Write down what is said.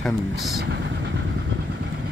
Thames.